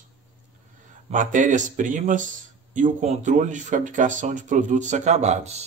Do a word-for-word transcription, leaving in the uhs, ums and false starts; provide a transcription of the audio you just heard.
matérias-primas e o controle de fabricação de produtos acabados.